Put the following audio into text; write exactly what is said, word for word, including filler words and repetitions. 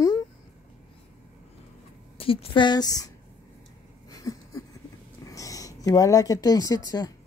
Petite face. Il va là que t'es ici, ça.